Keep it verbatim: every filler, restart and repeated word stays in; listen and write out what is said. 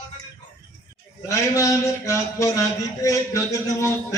సాయిమానర్కాత్మరాదీపే జ్యోతిర్నమోస్తే.